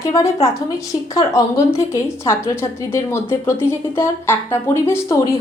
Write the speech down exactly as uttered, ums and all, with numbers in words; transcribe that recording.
একেবারে প্রাথমিক শিক্ষার অঙ্গন থেকেই ছাত্রছাত্রীদের মধ্যে প্রতিযোগিতার একটা পরিবেশ তৈরি।